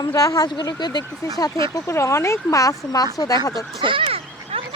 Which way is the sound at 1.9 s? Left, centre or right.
Left.